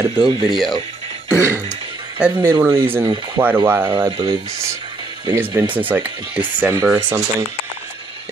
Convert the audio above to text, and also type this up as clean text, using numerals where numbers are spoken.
Build video. I haven't made one of these in quite a while, I believe. I think it's been since like December or something.